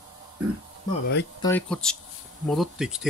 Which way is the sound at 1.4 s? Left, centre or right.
Centre.